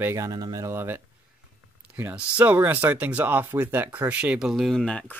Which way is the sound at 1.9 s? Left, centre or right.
Right.